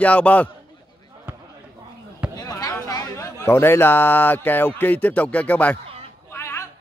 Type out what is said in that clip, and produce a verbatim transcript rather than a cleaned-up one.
Vào bờ. Còn đây là kèo ki tiếp tục nha các bạn.